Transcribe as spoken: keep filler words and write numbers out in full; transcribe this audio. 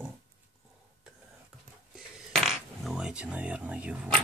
Так. Давайте, наверное, его.